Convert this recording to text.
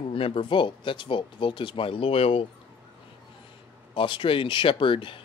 Remember Volt. That's Volt. Volt is my loyal Australian Shepherd.